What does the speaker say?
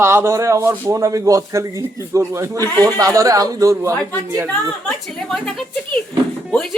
না ধরে আমার ফোন, আমি গদখালি গিয়ে কি করবো? আমি বলি ফোন না ধরে আমি ধরবো, আমি কি নিয়ে আসবো? আমার ছেলে ভয় দেখাচ্ছে কি ওই যে।